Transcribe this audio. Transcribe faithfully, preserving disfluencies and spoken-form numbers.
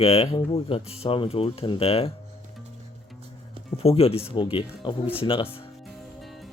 행복이 같이 자면 좋을 텐데. 복이 어딨어, 복이? 아, 복이 지나갔어.